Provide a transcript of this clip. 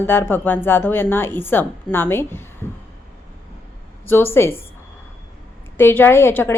हवालदार भगवान जाधव यांना इसम नामे जोसेस तेजाळे याच्याकडे.